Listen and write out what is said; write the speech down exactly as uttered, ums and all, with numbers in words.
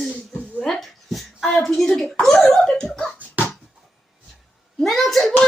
W łeb, a ja później takie, kurde, łapię piłkę. Menadżer.